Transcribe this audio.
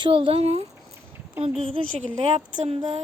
Oldu ama bunu düzgün şekilde yaptığımda.